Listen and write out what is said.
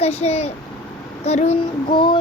कसे करून गोल.